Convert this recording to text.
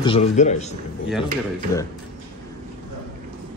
Ты же разбираешься. Как бы. Я разбираюсь. Да.